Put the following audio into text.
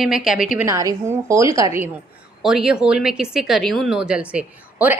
मैं कैविटी बना रही हूँ, होल कर रही हूँ, और ये होल मैं किससे कर रही हूँ, नोजल से। और